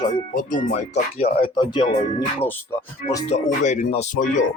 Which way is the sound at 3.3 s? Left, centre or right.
Left.